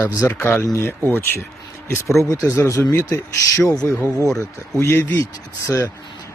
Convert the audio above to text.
В зеркальні очі. І спробуйте зрозуміти, що ви говорите. Уявіть це.